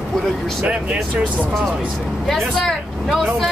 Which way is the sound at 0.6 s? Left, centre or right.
Right.